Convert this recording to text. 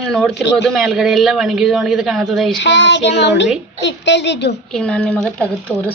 ನೀವು ನೋಡ್ತಿರ್ಬೋದು, ಮೇಲ್ಗಡೆ ಎಲ್ಲ ಒಣಗಿದ್ ಒಣಗಿದ್ ಕಾಣ್ತದ. ಇಷ್ಟು ಹಸಿ ಇಲ್ಲ ನೋಡ್ರಿ. ಈಗ ನಾನು ನಿಮಗೆ ತೆಗೆದು ತೋರಿಸ್ತೀನಿ.